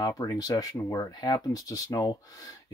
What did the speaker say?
Operating session where it happens to snow.